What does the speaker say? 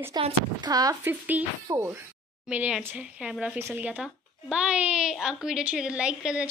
इसका आंसर था 54। मेरे हैंड से कैमरा फिसल गया था। बाय। आपको वीडियो अच्छी लगी लाइक कर देना।